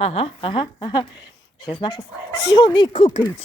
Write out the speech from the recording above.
Ага. Ще з нашу. Що мій кукають?